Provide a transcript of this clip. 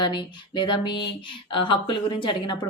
కానీ, లేదా మీ హక్కుల గురించి అడిగినప్పుడు.